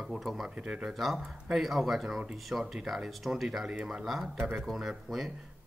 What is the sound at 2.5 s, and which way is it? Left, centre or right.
Speech, centre.